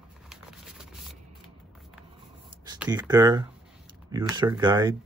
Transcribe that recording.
Sticker, user guide.